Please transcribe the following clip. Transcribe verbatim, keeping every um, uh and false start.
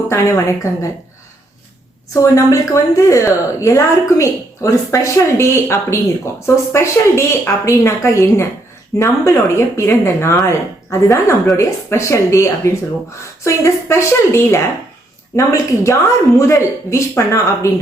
தான வணக்கங்கள். ஸோ நம்மளுக்கு வந்து எல்லாருக்குமே ஒரு ஸ்பெஷல் டே அப்படின்னு இருக்கும். So special day அப்படின்னாக்கா என்ன? நம்மளுடைய பிறந்த நாள், அதுதான் நம்மளுடைய ஸ்பெஷல் டே அப்படின்னு சொல்லுவோம். ஸோ இந்த ஸ்பெஷல் டேல நம்மளுக்கு யார் முதல் விஷ் பண்ணா அப்படின்ற.